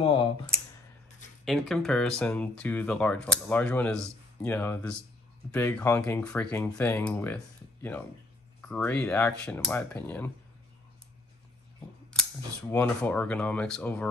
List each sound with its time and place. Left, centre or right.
0.0 s a sound: centre
1.4 s speech: centre
12.1 s speech: centre